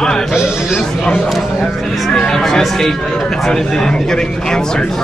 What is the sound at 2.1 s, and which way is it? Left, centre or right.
Speech, centre.